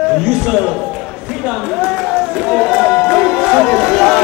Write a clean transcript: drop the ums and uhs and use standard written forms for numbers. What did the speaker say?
Yusuf Fidan.